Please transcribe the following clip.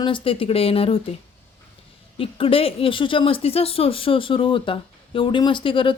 म्हणूनच ते तिकडे येणार होते. इकडे यशूच्या मस्तीचा शो सुरू होता. एवढी मस्ती करत.